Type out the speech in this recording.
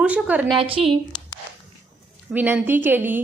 करण्याची विनंती केली.